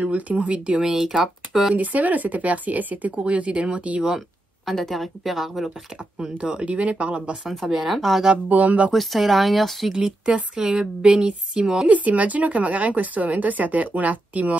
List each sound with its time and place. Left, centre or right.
0.0 s speech: right
0.9 s speech: centre
1.8 s speech: right
4.6 s a woman's voice: centre
6.3 s speech: right
7.4 s a woman's voice: centre
8.5 s speech: right
8.9 s a woman's voice: centre
10.2 s a woman's voice: right
11.9 s speech: right